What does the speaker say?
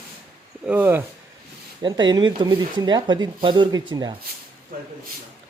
ఓ, ఎంత 8 9 ఇచ్చిందా? 10 వరకు ఇచ్చిందా?